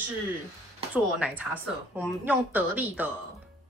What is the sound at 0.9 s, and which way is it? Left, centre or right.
A woman's voice, centre.